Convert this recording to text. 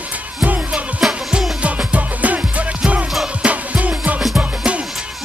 Move, motherfucker, move, motherfucker, move. Move, motherfucker, move, motherfucker, move.